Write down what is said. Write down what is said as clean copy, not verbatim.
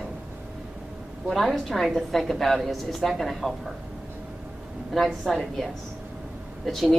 What I was trying to think about is that going to help her? And I decided yes, that she needs.